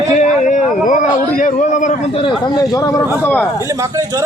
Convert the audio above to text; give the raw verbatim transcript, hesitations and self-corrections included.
ರೋಗ ಹುಡುಗಿ ರೋಗ ಬರಕ್ ಕುಂತಾರೆ, ಸಣ್ಣ ಜ್ವರ ಬರಕ್ ಕುಂತಾವ. ಇಲ್ಲಿ ಮಕ್ಕಳಿಗೆ ಜ್ವರ.